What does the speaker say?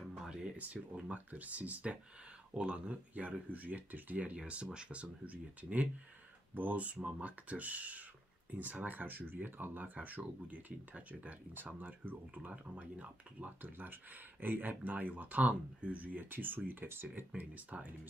Emmareye esir olmaktır. Sizde olanı yarı hürriyettir. Diğer yarısı başkasının hürriyetini bozmamaktır. İnsana karşı hürriyet, Allah'a karşı ubudiyeti intaç eder. İnsanlar hür oldular ama yine Abdullah'tırlar. Ey ebnai vatan, hürriyeti suyu tefsir etmeyiniz ta elimiz.